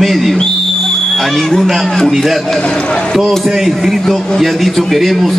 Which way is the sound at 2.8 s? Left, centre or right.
Centre.